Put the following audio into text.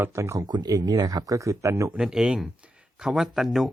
ตนของคุณเองนี่แหละครับ ก็คือตนุนั่นเองคำว่าตนุ